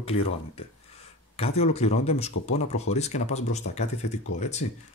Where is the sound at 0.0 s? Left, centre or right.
Centre.